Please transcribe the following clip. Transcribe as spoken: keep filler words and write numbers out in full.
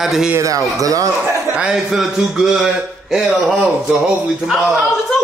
I have to head out because I, I ain't feeling too good and I'm home. So hopefully tomorrow.